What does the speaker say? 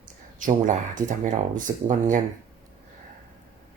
ช่วงเวลาที่ทำให้เรารู้สึกงอนแง่น